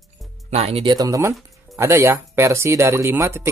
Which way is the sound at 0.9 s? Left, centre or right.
Right.